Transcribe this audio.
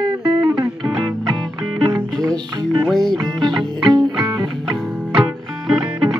Just you wait and see.